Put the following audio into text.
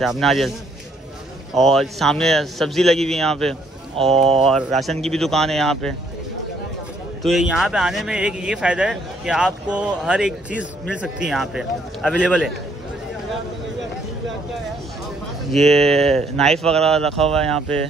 नारियल, और सामने सब्ज़ी लगी हुई है यहाँ पे, और राशन की भी दुकान है यहाँ पे। तो यहाँ पे आने में एक ये फ़ायदा है कि आपको हर एक चीज़ मिल सकती है यहाँ पे, अवेलेबल है। ये नाइफ़ वगैरह रखा हुआ है यहाँ पे।